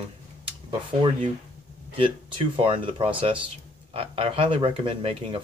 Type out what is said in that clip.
Before you get too far into the process, I highly recommend making a